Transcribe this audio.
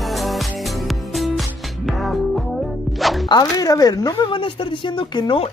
A ver, no me van a estar diciendo que no.